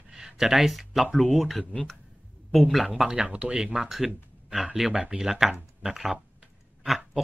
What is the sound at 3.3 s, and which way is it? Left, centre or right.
Speech, right.